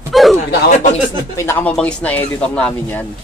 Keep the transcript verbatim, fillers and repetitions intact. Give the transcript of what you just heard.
Pinakamabangis, pinakamabangis na editor namin yan.